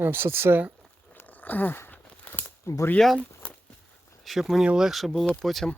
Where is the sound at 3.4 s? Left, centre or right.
Left.